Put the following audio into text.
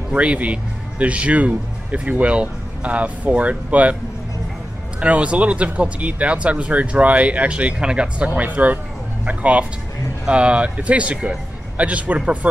Gravy, the jus, if you will, for it. But I don't know, it was a little difficult to eat. The outside was very dry. Actually, it kind of got stuck in my throat. I coughed. It tasted good. I just would have preferred.